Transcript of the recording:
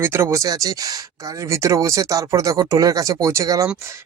ভিতরে বসে আছি, গাড়ির ভিতরে বসে তারপর দেখো টোলের কাছে পৌঁছে গেলাম।